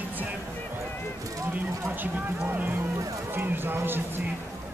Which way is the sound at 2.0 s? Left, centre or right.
Right.